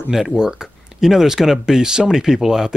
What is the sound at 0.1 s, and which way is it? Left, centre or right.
Speech, centre.